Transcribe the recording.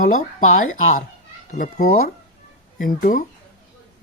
হলো পাই আর। তাহলে 4 ইন্টু।